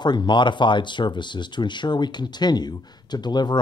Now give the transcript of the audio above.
Modified services to ensure we continue to deliver.